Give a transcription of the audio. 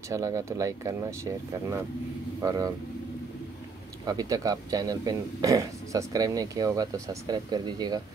अच्छा लगा तो लाइक करना, शेयर करना, और अभी तक आप चैनल पे सब्सक्राइब नहीं किया होगा तो सब्सक्राइब कर दीजिएगा।